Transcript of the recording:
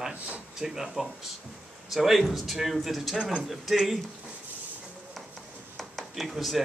Tick that box. So A equals 2, the determinant of D equals 0.